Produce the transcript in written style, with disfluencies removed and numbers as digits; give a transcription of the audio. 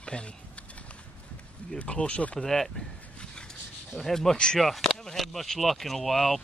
Penny. Get a close up of that. Haven't had much luck in a while.